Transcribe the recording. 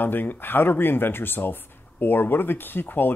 How to reinvent yourself, or what are the key qualities.